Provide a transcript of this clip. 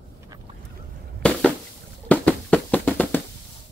(no speech)